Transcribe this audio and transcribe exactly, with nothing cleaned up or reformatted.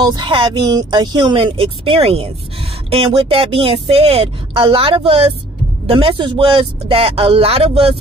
Having a human experience. And with that being said, a lot of us, the message was that a lot of us